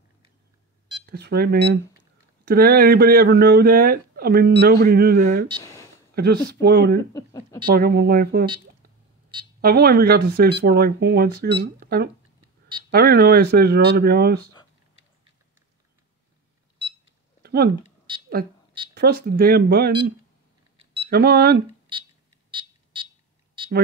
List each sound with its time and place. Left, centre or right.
1.0 s speech: right
5.6 s a sound: centre
6.1 s speech: right
9.6 s speech: right
17.4 s a sound: right
18.9 s speech: right
21.1 s speech: right
22.5 s smoke detector: centre